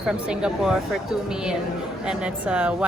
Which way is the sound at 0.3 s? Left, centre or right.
Centre.